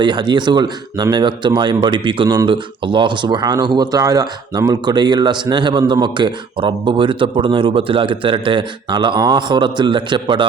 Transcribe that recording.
ഈ ഹദീസുകൾ നമ്മെ വ്യക്തമായും പഠിപ്പിക്കുന്നുണ്ട്. അള്ളാഹു സുബ്ഹാനഹു വ തആല നമ്മൾക്കിടയിലുള്ള സ്നേഹബന്ധമൊക്കെ റബ്ബ് പൊരുത്തപ്പെടുന്ന രൂപത്തിലാക്കി തരട്ടെ. നാളെ ആഖിറത്തിൽ രക്ഷപ്പെടാൻ.